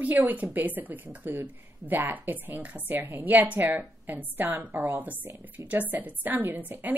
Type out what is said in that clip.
Here we can basically conclude that it's hein chaser, hein yeter, and stam are all the same. If you just said it's stam, you didn't say any.